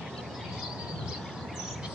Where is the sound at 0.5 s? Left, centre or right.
Centre.